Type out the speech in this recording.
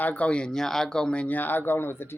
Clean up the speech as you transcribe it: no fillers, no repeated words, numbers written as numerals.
အားကောင်းရင်ဉာဏ်အားကောင်းမယ်ဉာဏ်အားကောင်းလို့သတိ။